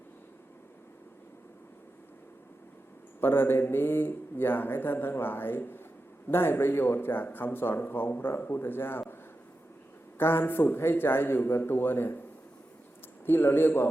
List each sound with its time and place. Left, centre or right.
3.2 s speech: left
10.2 s speech: left
13.2 s speech: left